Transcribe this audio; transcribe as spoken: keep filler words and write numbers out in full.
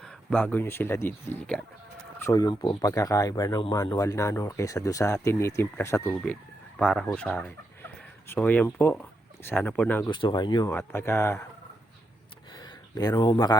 bago nyo sila didiligan. So yun po ang pagkakaiba ng manual na ano kaysa doon sa tinitimpla sa tubig para ho sa akin. So yan po, sana po nagustuhan nyo at pagka meron ho maka